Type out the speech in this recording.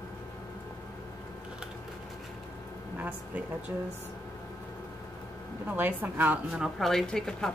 Mask the edges. I'm gonna lay some out and then I'll probably take a pop